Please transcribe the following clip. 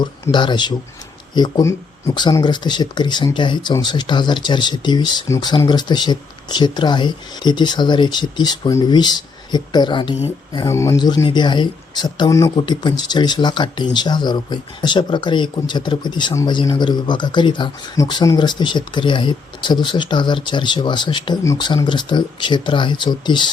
धाराशिव. एकूण नुकसानग्रस्त शेतकरी संख्या आहे 64,423. नुकसानग्रस्त क्षेत्र आहे 33,130.20 हेक्टर आणि मंजूर निधी आहे 57,45,88,000 रुपये. अशा प्रकारे एकूण छत्रपती संभाजीनगर विभागाकरिता नुकसानग्रस्त शेतकरी आहेत 67,462. नुकसानग्रस्त क्षेत्र आहे 34.